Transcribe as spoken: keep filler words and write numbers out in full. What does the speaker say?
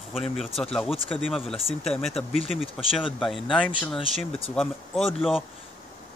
אנחנו יכולים לרצות לרוץ קדימה ולשים את האמת הבלתי מתפשרת בעיניים של אנשים בצורה מאוד לא.